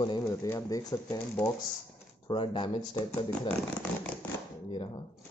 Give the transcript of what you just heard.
नहीं मिल रही है। आप देख सकते हैं बॉक्स थोड़ा डैमेज टाइप का दिख रहा है, ये रहा।